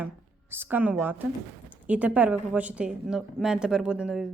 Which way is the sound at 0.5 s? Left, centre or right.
Right.